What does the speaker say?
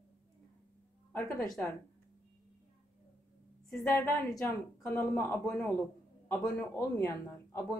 Arkadaşlar, sizlerden ricam kanalıma abone olup abone olmayanlar abone